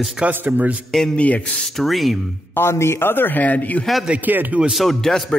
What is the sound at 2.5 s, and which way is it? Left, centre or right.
Speech, left.